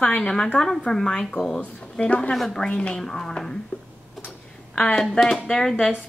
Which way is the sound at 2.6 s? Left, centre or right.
Left.